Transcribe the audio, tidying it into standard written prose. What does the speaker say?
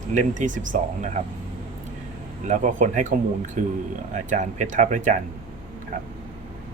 เล่มที่ 12 นะครับ แล้วก็คนให้ข้อมูลคืออาจารย์เพชรท่าพระจันทร์ครับ